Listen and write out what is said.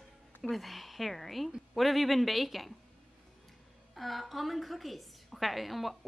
With Harry. What have you been baking? Almond cookies. Okay, and what?